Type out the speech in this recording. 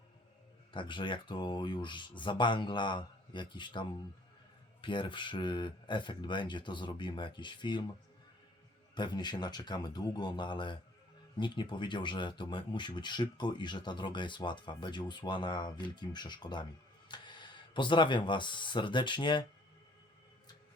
Także jak to już zabangla, jakiś tam pierwszy efekt będzie, to zrobimy jakiś film. Pewnie się naczekamy długo, no ale nikt nie powiedział, że to musi być szybko i że ta droga jest łatwa. Będzie usłana wielkimi przeszkodami. Pozdrawiam Was serdecznie.